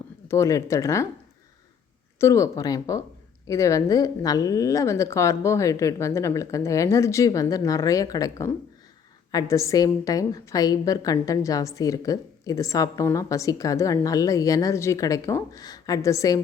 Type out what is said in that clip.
தோல் எடுத்துடுறேன். துருவ போகிறேன் இப்போது. இது வந்து நல்லா வந்து கார்போஹைட்ரேட் வந்து நம்மளுக்கு அந்த எனர்ஜி வந்து நிறைய கிடைக்கும். At the same time fibre content ஜாஸ்தி இருக்குது. இது சாப்பிட்டோன்னா பசிக்காது அண்ட் நல்ல எனர்ஜி கிடைக்கும். At the same